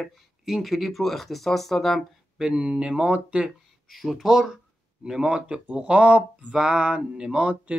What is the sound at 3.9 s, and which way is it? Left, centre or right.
Speech, centre.